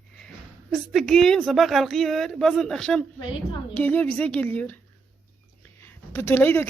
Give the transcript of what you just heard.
Fıstıkım sabah kalkıyor. Bazen akşam Beni tanıyor. Geliyor, bize geliyor. Putulayı.